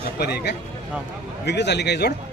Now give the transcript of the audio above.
व्यापारी आहे काय? विक्री झाली काही जोड?